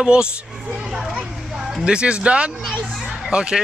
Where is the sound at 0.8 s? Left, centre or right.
Centre.